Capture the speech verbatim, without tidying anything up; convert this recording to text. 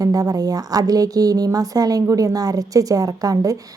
എന്താ പറയുക, അതിലേക്ക് ഇനി മസാലയും കൂടി ഒന്ന് അരച്ച് ചേർക്കാണ്ട്.